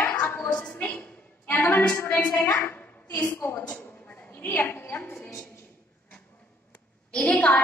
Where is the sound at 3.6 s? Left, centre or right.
Centre.